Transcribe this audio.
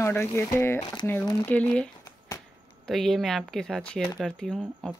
Order किए थे अपने रूम के लिए, तो ये मैं आपके साथ शेयर करती हूँ। और।